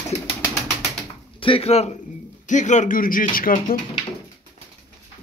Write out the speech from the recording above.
Tekrar görücüye çıkarttım.